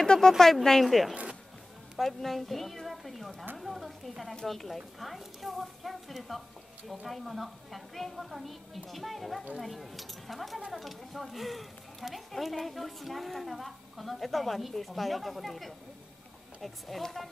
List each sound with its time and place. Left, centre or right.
0.0 s a woman's voice: centre